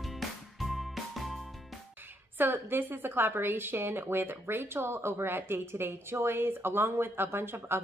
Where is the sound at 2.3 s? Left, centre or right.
Right.